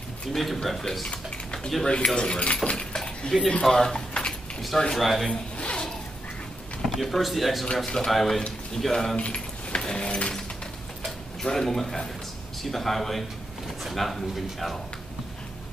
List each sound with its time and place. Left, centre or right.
0.3 s a man's voice: centre
1.1 s speech: left
2.9 s a sound: centre
3.6 s speech: centre
4.3 s keys jangling: centre
4.9 s speech: centre
5.3 s zipper: left
6.9 s speech: centre
7.8 s speech: centre
8.1 s speech: centre
9.1 s keys jangling: left
9.8 s a sound: centre
10.0 s a sound: left
11.4 s a man's voice: centre